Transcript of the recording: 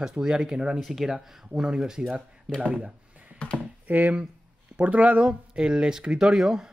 A estudiar y que no era ni siquiera una universidad de la vida. Por otro lado, el escritorio.